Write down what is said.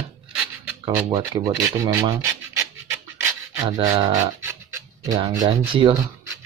Kalau buat keyboard itu memang ada yang ganjil.